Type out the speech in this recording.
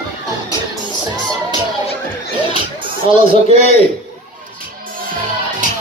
Alles oké?